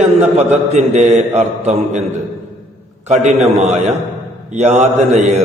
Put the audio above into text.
എന്ന പദത്തിന്റെ അർത്ഥം എന്ത്? കഠിനമായ, യാതനയേറിയ.